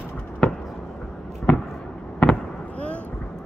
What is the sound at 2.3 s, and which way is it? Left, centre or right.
Fireworks, left.